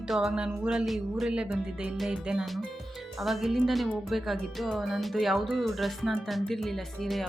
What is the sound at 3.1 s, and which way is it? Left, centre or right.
Speech, centre.